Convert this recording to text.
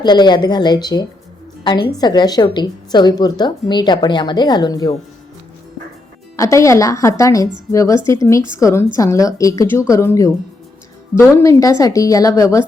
आपल्याला यात घालायची आणि सगळ्यात शेवटी चवीपुरतं मीठ आपण यामध्ये घालून घेऊ. आता याला हातानेच व्यवस्थित मिक्स करून चांगलं एकजीव करून घेऊ. 2 मिनिटासाठी याला व्यवस्थित.